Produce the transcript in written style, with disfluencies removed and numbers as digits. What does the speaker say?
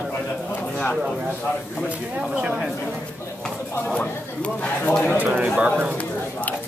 Yeah. How much you have hand? One. Eternity Barker.